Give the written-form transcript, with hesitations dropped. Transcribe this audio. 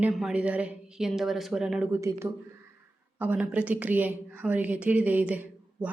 ಮಾಡಿದ್ದಾರೆ ಎಂದವರ ಸ್ವರ ನಡುಗುತ್ತಿತ್ತು. ಅವನ ಪ್ರತಿಕ್ರಿಯೆ ಅವರಿಗೆ ತಿಳಿದೇ ಇದೆ.